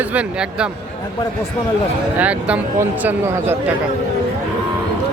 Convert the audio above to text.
বেচবেন একদম? একবারে 55। একদম 55,000 টাকা।